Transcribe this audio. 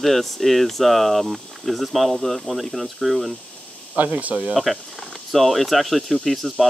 This is this model the one that you can unscrew and? I think so, yeah. Okay, so it's actually two pieces, bottom.